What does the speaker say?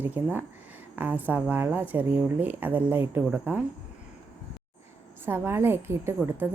സവാള, ചെറിയുള്ളി അതെല്ലാം ഇട്ട് കൊടുക്കാം. സവാളയൊക്കെ ഇട്ട് കൊടുത്തതിന്.